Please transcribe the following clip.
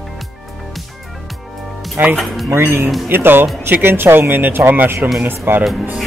Hi, morning. Ito, chicken chow mein at saka mushroom and asparagus.